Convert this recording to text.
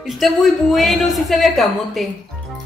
Está muy bueno, sí sabe a camote.